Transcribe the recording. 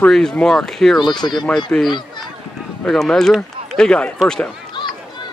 Referee's mark here looks like it might be, they're going to measure. He got it, first down.